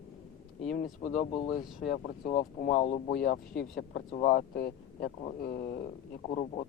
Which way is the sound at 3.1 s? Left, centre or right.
Left.